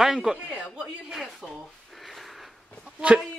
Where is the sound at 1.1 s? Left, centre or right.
Centre.